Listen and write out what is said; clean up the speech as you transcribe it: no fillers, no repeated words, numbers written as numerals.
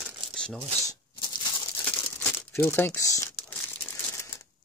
Looks nice. Fuel tanks.